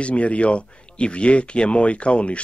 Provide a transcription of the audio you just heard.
Izmjerio i vijek je moj kao.